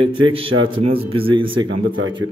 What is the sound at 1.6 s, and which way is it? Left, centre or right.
Speech, right.